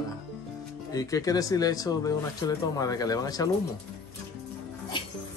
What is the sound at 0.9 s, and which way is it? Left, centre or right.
Speech, centre.